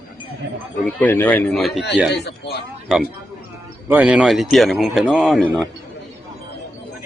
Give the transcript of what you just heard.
เบิ่งควายน้อยๆ น้อยๆ เตี้ยๆ ครับ น้อยน้อยๆ เตี้ยๆ นี่ของไผน้อนี่เนาะ